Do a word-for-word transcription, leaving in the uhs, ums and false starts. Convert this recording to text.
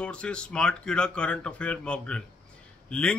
Source is Smartkeeda Current Affair Mock Drill. Link.